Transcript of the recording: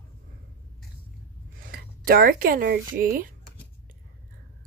Dark Energy.